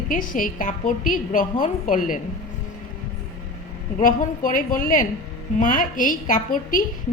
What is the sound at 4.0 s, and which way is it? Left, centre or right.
A woman's voice, left.